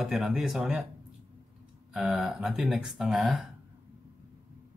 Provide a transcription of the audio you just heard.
Nanti soalnya nanti next setengah.